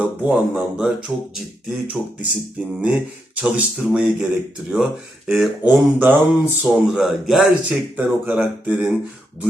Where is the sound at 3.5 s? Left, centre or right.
Centre.